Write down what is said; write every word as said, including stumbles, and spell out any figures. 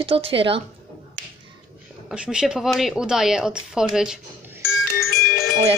To otwiera. Aż mi się powoli udaje otworzyć. O, jak